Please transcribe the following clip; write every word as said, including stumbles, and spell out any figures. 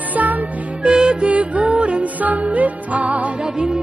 Sant? Är det våren som nu tar av.